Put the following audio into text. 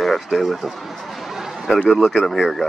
There, stay with him. Got a good look at him here, guys.